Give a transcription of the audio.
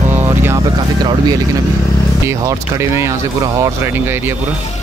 और यहाँ पे काफ़ी क्राउड भी है, लेकिन अभी ये हॉर्स खड़े हुए हैं, यहाँ से पूरा हॉर्स राइडिंग का एरिया पूरा।